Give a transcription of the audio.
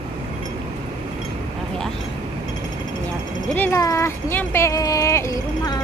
Nah ya, ini alhamdulillah nyampe di rumah.